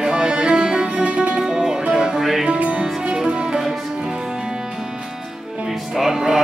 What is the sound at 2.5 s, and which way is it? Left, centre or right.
Music, right.